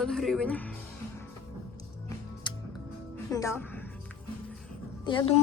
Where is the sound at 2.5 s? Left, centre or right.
Centre.